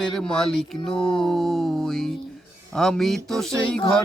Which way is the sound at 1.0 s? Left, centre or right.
Left.